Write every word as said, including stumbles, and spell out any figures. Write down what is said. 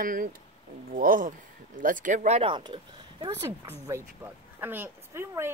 And, whoa, let's get right on to it. It was a great book. I mean, it's been rated.